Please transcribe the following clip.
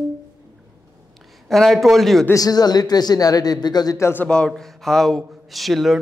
And I told you, this is a literacy narrative because it tells about how she learned.